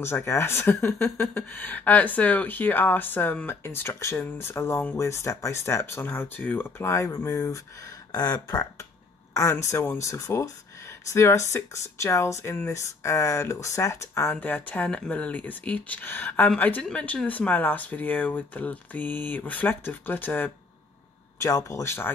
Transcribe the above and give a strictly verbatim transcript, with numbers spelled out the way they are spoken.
I guess. uh, so here are some instructions along with step-by-steps on how to apply, remove, uh, prep, and so on and so forth. So there are six gels in this uh, little set, and they are ten milliliters each. Um, I didn't mention this in my last video with the, the reflective glitter gel polish that I